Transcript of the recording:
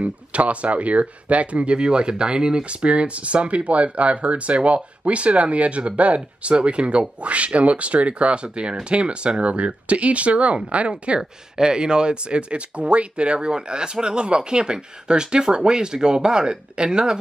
Toss out here. That can give you like a dining experience. Some people I've heard say, well, we sit on the edge of the bed so that we can go whoosh and look straight across at the entertainment center over here. To each their own. I don't care. You know, it's great that everyone, that's what I love about camping. There's different ways to go about it, and none of